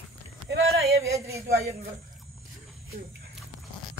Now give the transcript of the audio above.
Eba da enye ebiet etre itua eyet mfịn.